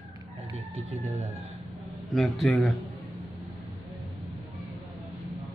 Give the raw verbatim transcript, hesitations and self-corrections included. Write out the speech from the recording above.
एक टिकी देव दादा. मैं तुझे.